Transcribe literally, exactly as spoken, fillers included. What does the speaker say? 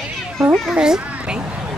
Okay.